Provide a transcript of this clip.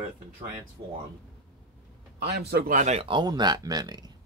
With and transform. I am so glad I own that many.